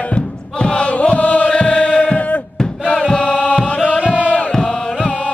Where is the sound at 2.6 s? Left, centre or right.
Centre.